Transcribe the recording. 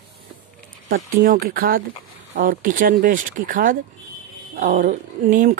पत्तियों की खाद और किचन वेस्ट की खाद और नीम।